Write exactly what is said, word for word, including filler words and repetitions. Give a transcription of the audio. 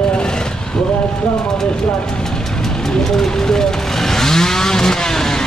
På väg fram alldeles strax emot.